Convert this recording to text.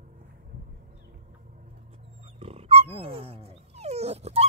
Hi.